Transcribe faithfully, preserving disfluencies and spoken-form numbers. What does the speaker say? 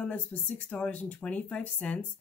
On this was six dollars and twenty-five cents.